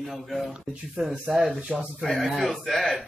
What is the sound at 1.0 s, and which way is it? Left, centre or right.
Speech, right.